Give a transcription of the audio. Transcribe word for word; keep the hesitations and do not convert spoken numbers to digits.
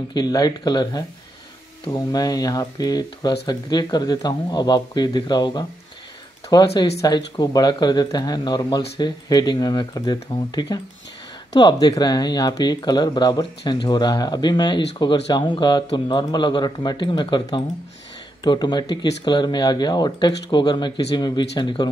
क्योंकि light colour है तो मैं यहाँ पे थोड़ा सा ग्रे कर देता हूँ। अब आपको ये दिख रहा होगा। थोड़ा सा इस साइज को बड़ा कर देते हैं, नॉर्मल से हेडिंग में मैं कर देता हूँ, ठीक है। तो आप देख रहे हैं यहाँ पे ये कलर बराबर चेंज हो रहा है। अभी मैं इसको अगर चाहूँगा तो नॉर्मल अगर ऑटोमेटिक में करता हूँ तो ऑटोमेटिक इस कलर में आ गया, और टेक्स्ट को अगर मैं किसी में भी चेंज करूँ।